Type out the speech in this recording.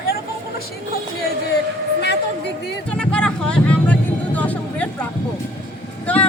এরকম কোনো শিক্ষক নেই যে স্নাতক ডিগ্রি রচনা করা হয়, আমরা কিন্তু দশম গ্রেড প্রাপ্য। তো।